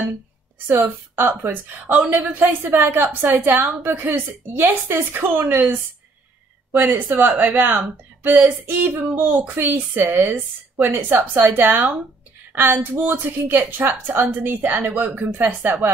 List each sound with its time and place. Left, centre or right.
0.7 s a woman's voice: right